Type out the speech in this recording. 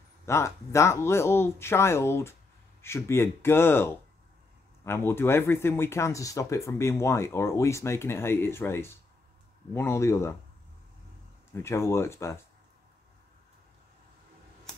That little child should be a girl. And we'll do everything we can to stop it from being white, or at least making it hate its race. One or the other. Whichever works best.